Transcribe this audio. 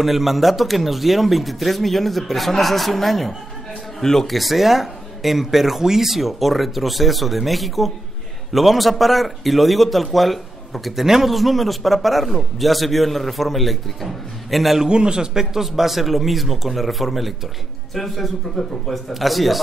Con el mandato que nos dieron 23 millones de personas hace un año. Lo que sea en perjuicio o retroceso de México, lo vamos a parar, y lo digo tal cual, porque tenemos los números para pararlo. Ya se vio en la reforma eléctrica. En algunos aspectos va a ser lo mismo con la reforma electoral. Trae usted su propia propuesta. Así es.